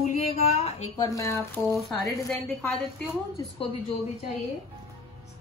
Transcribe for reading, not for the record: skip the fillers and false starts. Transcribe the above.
भूलिएगा। एक बार मैं आपको सारे डिजाइन दिखा देती हूँ, जिसको भी जो भी चाहिए।